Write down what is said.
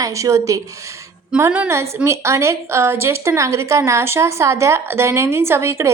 नाहीशी होते. म्हणूनच मी अनेक ज्येष्ठ नागरिकांना अशा साध्या दैनंदिन सवयीकडे.